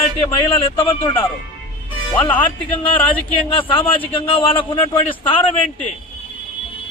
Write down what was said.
మహిళలు ఎంతమంది ఉన్నారు? వాళ్ళు ఆర్థికంగా, రాజకీయంగా, సామాజికంగా వాళ్ళకు ఉన్నటువంటి స్థానం ఏంటి?